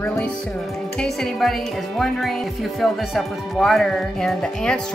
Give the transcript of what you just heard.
Really soon. In case anybody is wondering, if you fill this up with water and the ants